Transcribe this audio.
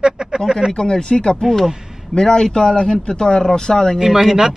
Con que ni con el Zika pudo. Mira ahí toda la gente toda rosada en el tiempo.